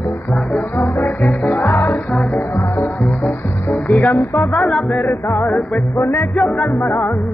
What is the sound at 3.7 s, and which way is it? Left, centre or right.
Music, left.